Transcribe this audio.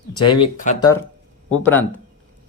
જૈવિક ખાતર ઉપરાંત.